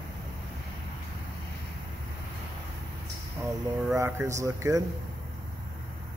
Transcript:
All lower rockers look good.